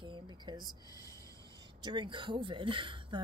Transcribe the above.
Game because during COVID, the